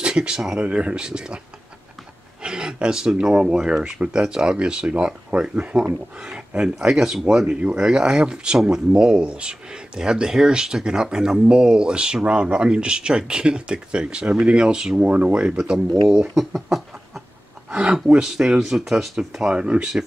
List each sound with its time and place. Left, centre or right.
0.0 s speech: centre
0.6 s speech: right
2.4 s a sound: centre
3.3 s speech: centre
17.6 s speech: right